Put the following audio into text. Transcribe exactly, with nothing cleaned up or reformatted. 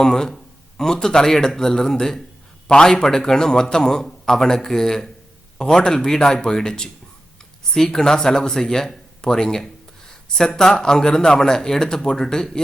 முத்து தலையெடுத்ததுலேருந்து பாய் படுக்கன்னு மொத்தமும் அவனுக்கு ஹோட்டல் வீடாய் போயிடுச்சு. சீக்குனா செலவு செய்ய போறீங்க. செத்தா அங்கிருந்து அவனை எடுத்து போட்டுட்டு.